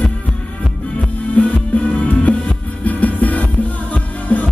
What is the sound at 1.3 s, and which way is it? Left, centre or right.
Music, left.